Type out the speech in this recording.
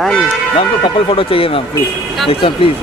Ma'am को couple photo चाहिए ma'am, please next time please.